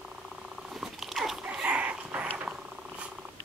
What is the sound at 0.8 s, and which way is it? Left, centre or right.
Dog, centre.